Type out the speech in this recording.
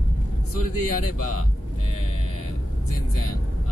それでやれば、全然。